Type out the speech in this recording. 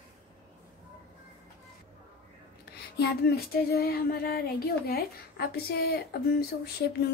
यहाँ पे मिक्सचर जो है हमारा रेडी हो गया है। आप इसे अब मैं इसको शेप दूँगी।